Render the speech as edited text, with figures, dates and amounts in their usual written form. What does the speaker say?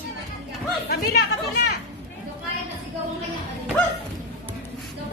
Kabila, kabila.